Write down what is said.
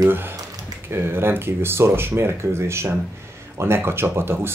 Rendkívül szoros mérkőzésen a NEKA csapata.